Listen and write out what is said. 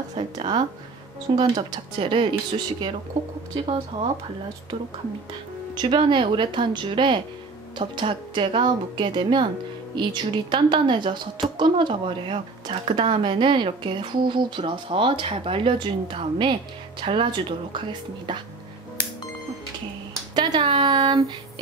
살짝 순간 접착제를 이쑤시개로 콕콕 찍어서 발라주도록 합니다. 주변에 우레탄 줄에 접착제가 묻게 되면 이 줄이 단단해져서 툭 끊어져 버려요. 자, 그 다음에는 이렇게 후후 불어서 잘 말려준 다음에 잘라주도록 하겠습니다. 오케이. 짜잔!